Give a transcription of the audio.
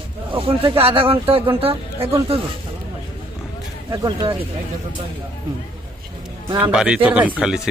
ওখান থেকে আধা ঘন্টা, 1 ঘন্টা, 1 ঘন্টা হইব। 1 ঘন্টা আগে। মানে আমরা বাড়ি তখন খালি ছিল।